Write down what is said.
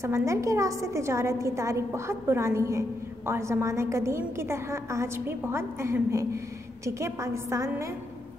समंदर के रास्ते तिजारत की तारीख बहुत पुरानी है और ज़माना कदीम की तरह आज भी बहुत अहम है। ठीक है, पाकिस्तान में।